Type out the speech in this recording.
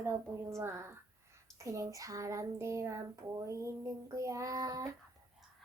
돌아보지 마. 그냥 사람들만 보이는 거야.